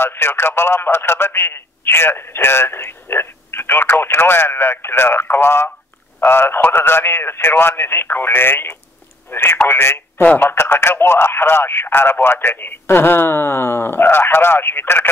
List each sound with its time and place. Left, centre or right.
0.0 s a man's voice: left